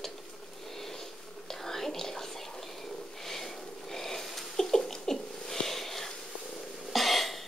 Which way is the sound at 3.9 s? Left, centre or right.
Centre.